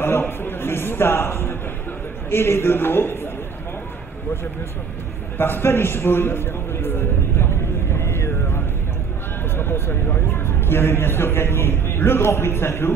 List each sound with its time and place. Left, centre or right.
0.0 s a man's voice: left
5.4 s a sound: left
9.6 s a man's voice: left